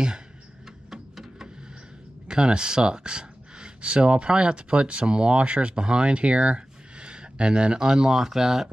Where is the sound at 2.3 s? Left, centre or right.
Right.